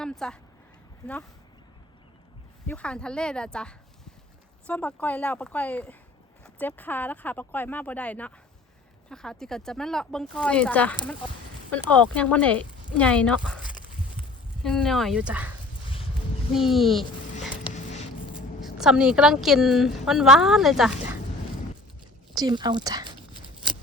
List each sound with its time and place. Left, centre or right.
0.0 s speech: centre
2.6 s speech: centre
14.6 s speech: centre
18.3 s speech: centre
22.4 s a sound: centre